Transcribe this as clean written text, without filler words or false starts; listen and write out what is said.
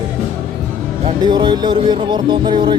2 euro ഇല്ല ഒരു ബീറിന് പുറത്ത്, 1.5 യൂറോ.